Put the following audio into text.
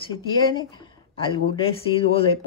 Si tiene algún residuo de